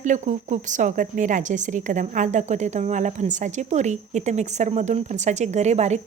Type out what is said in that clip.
आपलं खूप खूप स्वागत. मी राजश्री कदम. आज दाखवते तुम्हाला फणसाची पुरी. इथे मिक्सरमधून फणसाचे गरे बारीक.